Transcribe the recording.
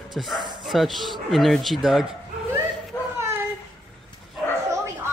Just such energy dog.